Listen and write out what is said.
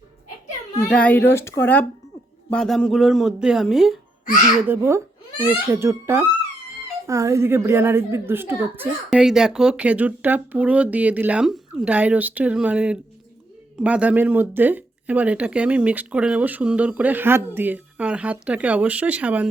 Dry roast করা বাদামগুলোর মধ্যে আমি দিয়ে দেবো এই খেজুরটা। আর এদিকে ব্রিয়ানা ঋত্বিক দুষ্টু করছে। এই দেখো খেজুরটা পুরো দিয়ে দিলাম ড্রাই রোস্টের মানে বাদামের মধ্যে। এবার এটাকে আমি মিক্সড করে নেব সুন্দর করে হাত দিয়ে, আর হাতটাকে অবশ্যই সাবান।